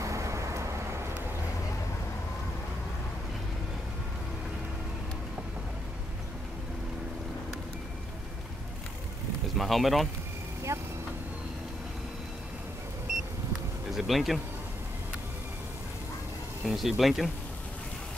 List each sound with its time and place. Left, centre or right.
0.0 s vehicle: right
9.6 s speech: centre
10.7 s vehicle: right
13.9 s speech: centre
16.6 s speech: centre